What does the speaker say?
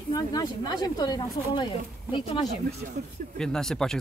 Na ziem to dej, tam są oleje. Dej to na ziem. 15 paczek.